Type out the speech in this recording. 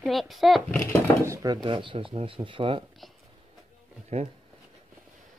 Mix it. Spread that so it's nice and flat. Okay.